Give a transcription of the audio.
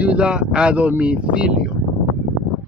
Ayuda a domicilio.